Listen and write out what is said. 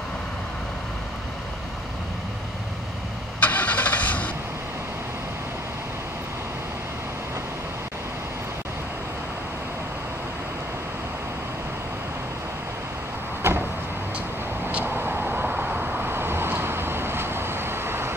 (no speech)